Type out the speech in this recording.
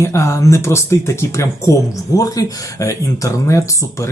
Непростий такий прям ком в горлі, інтернет.